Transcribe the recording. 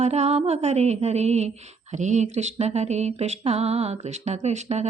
Rama Hare Hare, Hare Krishna Hare Krishna Krishna Krishna.